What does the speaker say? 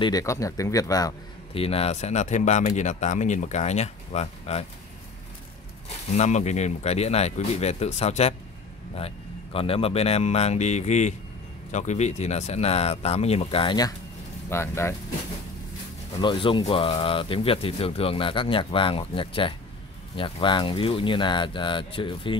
Đi để cóp nhạc tiếng Việt vào thì là sẽ là thêm 30.000 là 80.000 một cái nhá. Vâng, đấy. 50.000 một cái đĩa này, quý vị về tự sao chép. Đấy. Còn nếu mà bên em mang đi ghi cho quý vị thì là sẽ là 80.000 một cái nhá. Vâng, đấy. Nội dung của tiếng Việt thì thường thường là các nhạc vàng hoặc nhạc trẻ. Nhạc vàng ví dụ như là Phi.